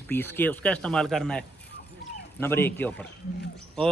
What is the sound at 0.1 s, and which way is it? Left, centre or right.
A man's voice, centre.